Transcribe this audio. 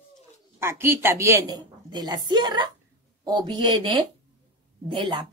Paquita viene de la sierra o viene de la